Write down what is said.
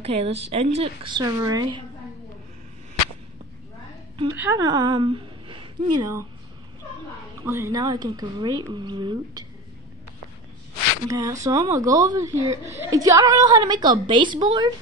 Okay, let's exit server A. I'm kind of, you know. Okay, now I can create root. Okay, so I'm going to go over here. If you all don't know how to make a baseboard,